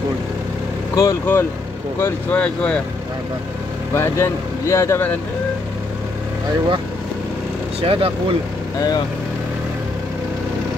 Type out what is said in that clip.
كل كل كل شوية شوية. بعدين زيادة بعدين. أيوه، زيادة كل. أيوه.